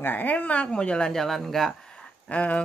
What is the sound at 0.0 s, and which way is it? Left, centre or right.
Speech, left.